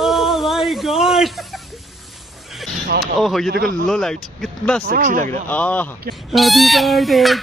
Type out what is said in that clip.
Oh my God. ओहो, ये देखो लो लाइट कितना सेक्सी लग रहा है। आह। Happy birthday.